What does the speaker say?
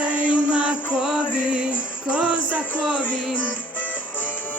Юнакові, козакові.